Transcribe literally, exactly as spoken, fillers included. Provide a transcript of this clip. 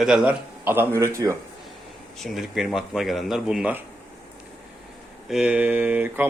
Ne derler? Adam üretiyor. Şimdilik benim aklıma gelenler bunlar. Ee,